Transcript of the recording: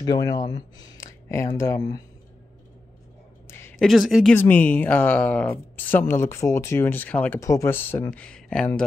Going on, and it gives me something to look forward to, and just kind of like a purpose, and